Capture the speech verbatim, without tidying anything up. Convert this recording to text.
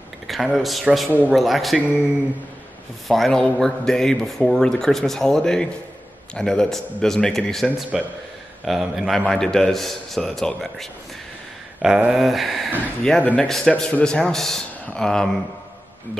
Kind of stressful, relaxing final work day before the Christmas holiday. I know that doesn't make any sense, but um, in my mind it does, so that's all that matters. Uh, yeah, the next steps for this house. Um, the